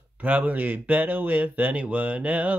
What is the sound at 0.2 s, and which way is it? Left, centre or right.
Speech, right.